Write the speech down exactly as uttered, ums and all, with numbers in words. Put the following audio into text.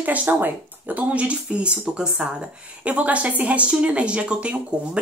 A questão é, eu tô num dia difícil, tô cansada. Eu vou gastar esse restinho de energia que eu tenho como?